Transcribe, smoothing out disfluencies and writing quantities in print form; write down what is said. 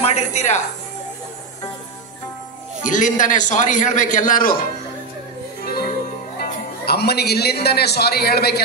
ಮಾಡಿರ್ತೀರಾ. ಇಲ್ಲಿಂದಾನೆ ಸಾರಿ ಹೇಳ್ಬೇಕು ಎಲ್ಲಾರು, ಅಮ್ಮನಿಗೆ ಇಲ್ಲಿಂದಾನೆ ಸಾರಿ ಹೇಳ್ಬೇಕು.